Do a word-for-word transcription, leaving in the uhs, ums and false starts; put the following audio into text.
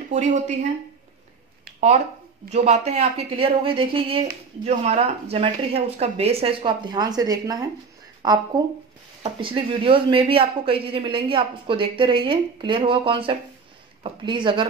पूरी होती है और जो बातें हैं आपकी क्लियर हो गई। देखिए ये जो हमारा ज्योमेट्री है उसका बेस है, इसको आप ध्यान से देखना है आपको। और पिछली वीडियोस में भी आपको कई चीज़ें मिलेंगी, आप उसको देखते रहिए, क्लियर होगा कॉन्सेप्ट। और प्लीज़ अगर।